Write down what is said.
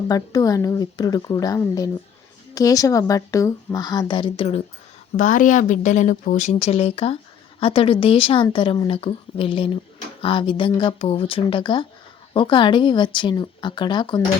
భట్టు అను విప్రుడు కూడా ఉండెను. కేశవ భట్టు మహాదరిద్రుడు. భార్యా బిడ్డలను పోషించలేక అతడు దేశాంతరమునకు వెళ్ళెను. ఆ విధంగా పోవుచుండగా ఒక అడవి వచ్చెను. అక్కడ కొందరు.